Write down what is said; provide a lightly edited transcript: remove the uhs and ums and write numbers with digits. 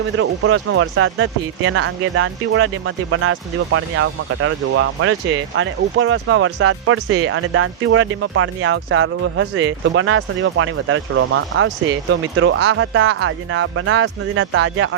મિત્રો, ઉપરવાસમાં વરસાદ નથી તેના અંગે દાંતીવાડા ડેમમાંથી બનાસ નદીમાં પાણીની આવકમાં ઘટાડો જોવા મળ્યો છે અને ઉપરવાસમાં વરસાદ પડશે અને દાંતીવાડા ડેમમાં પાણીની આવક ચાલુ હશે તો બનાસ નદીમાં પાણી વધારે છોડવામાં આવશે. તો મિત્રો, આ હતા આજના બનાસ નદીના તાજા.